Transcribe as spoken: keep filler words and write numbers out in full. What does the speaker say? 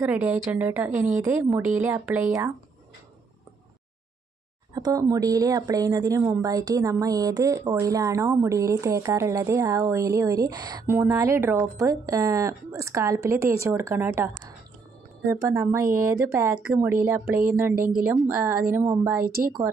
Ready ആയിട്ടുണ്ട് കേട്ടോ. ഇനി ഇത് മുടിയിൽ അപ്ലൈ ചെയ്യാം. അപ്പോൾ മുടിയിൽ അപ്ലൈ ചെയ്യുന്നതിന് മുമ്പായിട്ട് നമ്മൾ ഏത് ഓയിലാണോ മുടിയിൽ തേക്കാറുള്ളത് ആ ഓയിൽ ഒരു മൂന്നാല് ഡ്രോപ്പ് സ്കാൽപ്പിൽ തേച്ച് കൊടുക്കണം കേട്ടോ. അതിപ്പോൾ നമ്മൾ ഏത് പാക്ക് മുടിയിൽ അപ്ലൈ ചെയ്യുന്നുണ്ടെങ്കിലും അതിന് മുമ്പായിട്ട്.